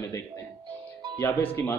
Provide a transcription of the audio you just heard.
में देखते हैं। याबेस की माँ।